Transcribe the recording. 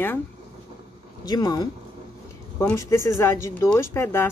De mão. Vamos precisar de 2 pedaços.